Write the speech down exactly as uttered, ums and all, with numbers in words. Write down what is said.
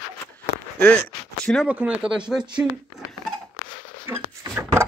E, Çin'e bakın arkadaşlar. Çin.